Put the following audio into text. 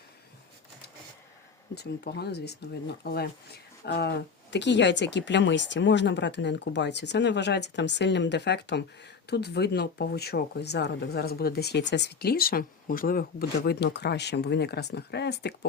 Цьому погано, звісно, видно, але такі яйця, які плямисті, можна брати на інкубацію. Це не вважається там сильним дефектом. Тут видно павучок, ось зародок. Зараз буде десь яйце світліше, можливо, його буде видно краще, бо він якраз на хрестик.